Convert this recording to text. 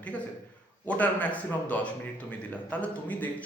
ঠিক আছে, ওটার ম্যাক্সিমাম 10 মিনিট তুমি দিলা, তাহলে তুমি দেখছো।